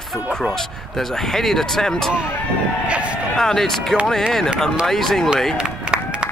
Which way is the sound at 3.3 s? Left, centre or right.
Centre.